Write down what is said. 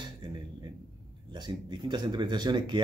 En las distintas interpretaciones que